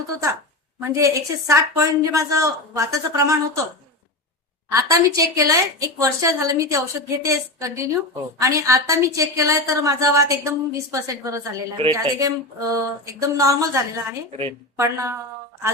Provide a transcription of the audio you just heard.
होता, म्हणजे 160 पॉईंट जे माझं वाताचं प्रमाण होतं. आता मी चेक केलंय, एक वर्ष झालं मी ते औषध घेते कंटिन्यू. आणि आता मी चेक केलंय तर माझा वात एकदम 20% बरं झालेला आहे. म्हणजे आधी एकदम नॉर्मल झालेला आहे. पण.